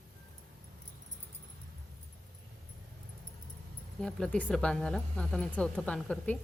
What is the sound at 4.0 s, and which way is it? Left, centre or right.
Speech, centre.